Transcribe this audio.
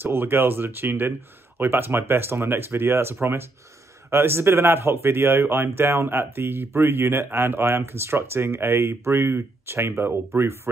To all the girls that have tuned in. I'll be back to my best on the next video, that's a promise. This is a bit of an ad hoc video. I'm down at the brew unit and I am constructing a brew chamber or brew